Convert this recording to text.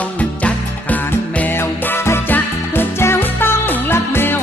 ต้องจัดก๋านแมว ถ้าจะหื้อแจ๋วต้องฮักแมว